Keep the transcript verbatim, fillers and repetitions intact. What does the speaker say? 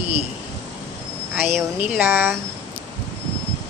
Ayaw nila.